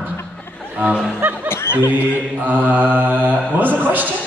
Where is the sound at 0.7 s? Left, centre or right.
Right.